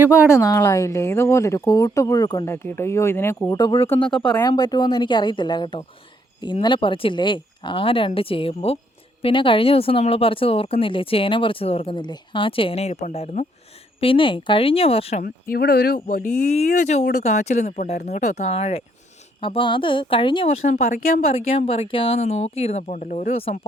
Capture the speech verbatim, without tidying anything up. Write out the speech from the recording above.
ഒരുപാട് നാളായില്ലേ ഇതുപോലൊരു കൂട്ടുപുഴുക്കുണ്ടാക്കിയിട്ട്. അയ്യോ, ഇതിനെ കൂട്ടുപുഴുക്കെന്നൊക്കെ പറയാൻ പറ്റുമോയെന്ന് എനിക്കറിയത്തില്ല കേട്ടോ. ഇന്നലെ പറിച്ചില്ലേ ആ രണ്ട് ചേമ്പും, പിന്നെ കഴിഞ്ഞ ദിവസം നമ്മൾ പറിച്ചത് ഓർക്കുന്നില്ലേ, ചേന പറിച്ചത് ഓർക്കുന്നില്ലേ, ആ ചേന ഇരിപ്പുണ്ടായിരുന്നു. പിന്നെ കഴിഞ്ഞ വർഷം ഇവിടെ ഒരു വലിയ ചുവട് കാച്ചിൽ നിൽപ്പുണ്ടായിരുന്നു കേട്ടോ താഴെ. അപ്പോൾ അത് കഴിഞ്ഞ വർഷം പറിക്കാൻ പറിക്കാൻ പറിക്കാമെന്ന് നോക്കിയിരുന്നപ്പോൾ ഉണ്ടല്ലോ ഒരു ദിവസം.